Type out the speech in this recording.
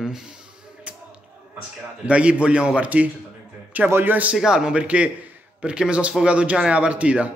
Da chi vogliamo partire? Cioè, voglio essere calmo perché mi sono sfogato già nella partita.